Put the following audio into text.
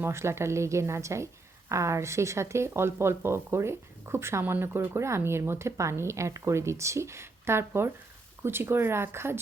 মশলাটা লেগে না যায়। আর সেই সাথে অল্প অল্প করে, খুব সামান্য করে করে আমি এর মধ্যে পানি অ্যাড করে দিচ্ছি। তারপর কুচি করে রাখা।